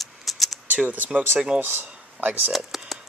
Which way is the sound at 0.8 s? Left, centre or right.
Right.